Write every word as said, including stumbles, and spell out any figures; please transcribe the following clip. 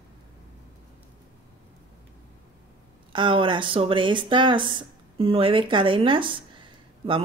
Ahora, sobre estas nueve cadenas vamos